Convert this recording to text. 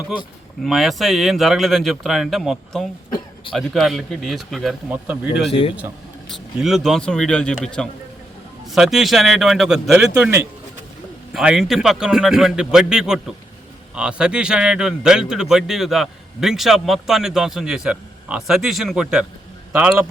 మా ఎస్ఐ ఏం జరగలేదని చెప్తున్నానంటే మొత్తం అధికారులకి, డిఎస్పీ గారికి మొత్తం వీడియోలు చూపించాం, ఇల్లు ధ్వంసం వీడియోలు చూపించాం. సతీష్ అనేటువంటి ఒక దళితుడిని ఆ ఇంటి పక్కన ఉన్నటువంటి బడ్డీ కొట్టు, ఆ సతీష్ అనేటువంటి దళితుడు బడ్డీ డ్రింక్ షాప్ మొత్తాన్ని ధ్వంసం చేశారు. ఆ సతీష్ని కొట్టారు. తాళ్ల.